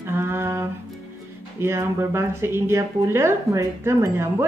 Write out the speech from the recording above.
Yang berbangsa India pula, mereka menyambut